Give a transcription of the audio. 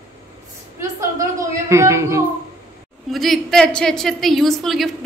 मेरा सर दर्द हो गया मेरा। मुझे इतने अच्छे अच्छे इतने यूजफुल गिफ्ट।